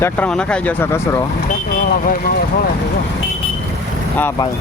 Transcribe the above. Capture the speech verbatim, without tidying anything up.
ટ્રેક્ટરમાં નખાઈ ગયો છે કચરો. હા ભાઈ.